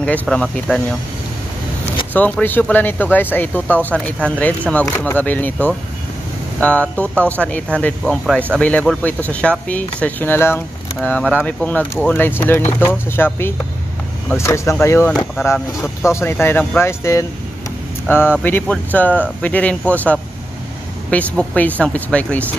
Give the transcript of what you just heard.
Guys, para makita nyo. So ang presyo pala nito guys ay 2,800 sa mga gusto mag-avail nito. 2,800 po ang price. Available po ito sa Shopee. Search nyo na lang. Marami pong nag-online seller nito sa Shopee. Mag-search lang kayo, napakarami. So 2,800 ang price. Then pwede rin po sa Facebook page ng Pitch Bike Racing.